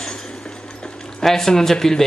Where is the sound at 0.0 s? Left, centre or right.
Centre.